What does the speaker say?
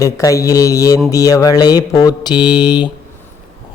கையில் ஏந்தியவளே போற்றி.